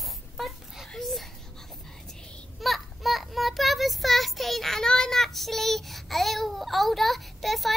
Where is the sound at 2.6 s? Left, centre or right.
Centre.